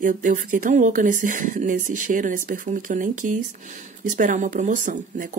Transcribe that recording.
Eu fiquei tão louca nesse cheiro, nesse perfume, que eu nem quis esperar uma promoção, né?